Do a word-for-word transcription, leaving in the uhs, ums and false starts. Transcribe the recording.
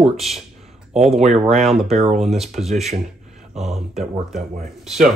Ports all the way around the barrel in this position um, that work that way. So.